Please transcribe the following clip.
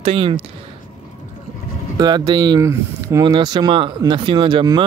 Lá tem um negócio que chama na Finlândia.